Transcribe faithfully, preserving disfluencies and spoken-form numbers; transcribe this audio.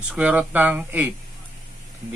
Square root ng eight.